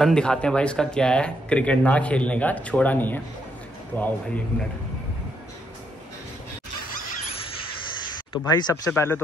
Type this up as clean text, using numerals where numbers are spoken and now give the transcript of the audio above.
दिखाते हैं भाई इसका क्या है, क्रिकेट ना खेलने का छोड़ा नहीं है। तो आओ भाई एक मिनट। तो भाई सबसे पहले तो।